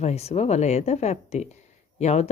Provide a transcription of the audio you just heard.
ವಹಿಸುವ ವಲಯದ ವ್ಯಾಪ್ತಿ. ಯಾವುದಾದರೂ.